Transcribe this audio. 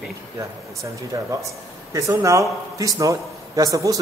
Yeah, okay, 73 thereabouts. Okay, so now, please note, you are supposed to